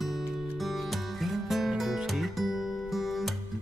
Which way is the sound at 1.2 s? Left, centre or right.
Centre.